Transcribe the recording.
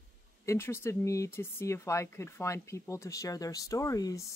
Interested me to see if I could find people to share their stories.